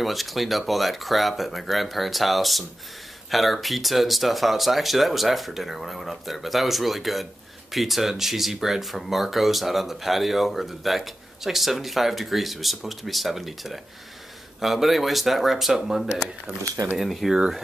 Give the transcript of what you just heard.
Much cleaned up all that crap at my grandparents' house and had our pizza and stuff out. So actually that was after dinner when I went up there, but that was really good. Pizza and cheesy bread from Marco's out on the patio or the deck. It's like 75 degrees. It was supposed to be 70 today. But anyways, that wraps up Monday. I'm just kind of in here.